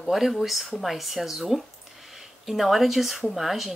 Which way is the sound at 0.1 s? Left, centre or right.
Centre.